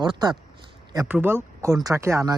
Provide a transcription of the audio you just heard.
অর্থাৎ অ্যাপ্রুভাল কন্ট্রাক্টে আনা।